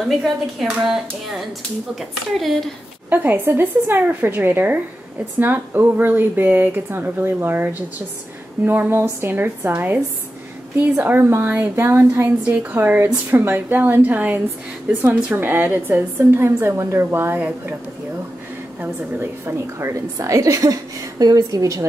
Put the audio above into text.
Let me grab the camera and we will get started. Okay, so this is my refrigerator. It's not overly big, it's not overly large, it's just normal standard size. These are my Valentine's Day cards from my Valentines. This one's from Ed. It says, "Sometimes I wonder why I put up with you." That was a really funny card inside. We always give each other